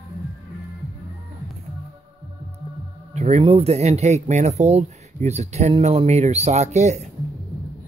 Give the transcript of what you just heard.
To remove the intake manifold, use a 10mm socket.